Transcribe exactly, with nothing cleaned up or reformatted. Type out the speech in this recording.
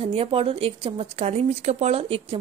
धनिया पाउडर, एक चम्मच काली मिर्च का पाउडर, एक चम्मच।